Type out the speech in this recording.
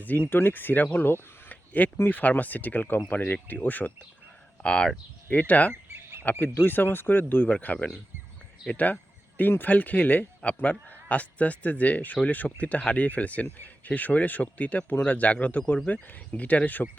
জিনটনিক syrup হলো Acme pharmaceutical কোম্পানির একটি ওষুধ। আর এটা আপনি 2 চামচ করে দুইবার খাবেন। এটা 3 ফাইল খেলে আপনার আস্তে আস্তে যে শরীরের শক্তিটা হারিয়ে ফেলছেন, সেই শরীরের শক্তিটা পুনরায় জাগ্রত করবে, গিটারের শক্তি।